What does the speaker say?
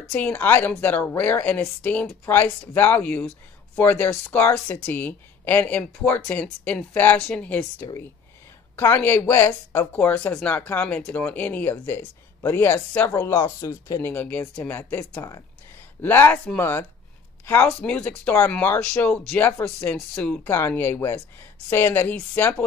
13 items that are rare and esteemed priced values for their scarcity and importance in fashion history. Kanye West, of course, has not commented on any of this, but he has several lawsuits pending against him at this time. Last month, house music star Marshall Jefferson sued Kanye West, saying that he sampled